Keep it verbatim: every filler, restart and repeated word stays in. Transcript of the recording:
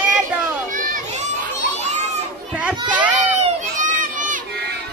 Perché?